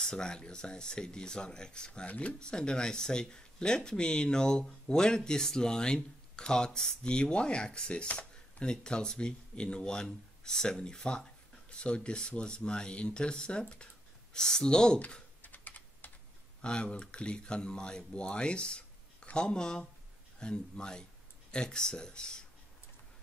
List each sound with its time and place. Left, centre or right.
0.0 s speech: centre
2.0 s speech: left
2.4 s speech: left
15.4 s typing: left
16.6 s speech: left